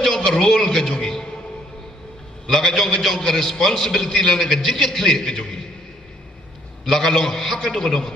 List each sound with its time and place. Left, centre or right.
0.0 s a sound: left
0.4 s a man's voice: centre
2.5 s a man's voice: centre
6.8 s a man's voice: centre